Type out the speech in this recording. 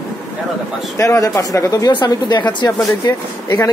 13,500 টাকা। তো ভিউয়ার্স, আমি একটু দেখাচ্ছি আপনাদেরকে এখানে।